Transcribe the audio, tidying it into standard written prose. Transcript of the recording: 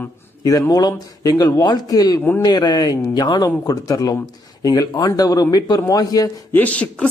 இதன் மூலம் எங்கள் வாழ்க்கையில் முன்னேற ஞானம் கொடுத்தருளும். எங்கள் ஆண்டவரும் மீட்பருமாகிய இயேசு.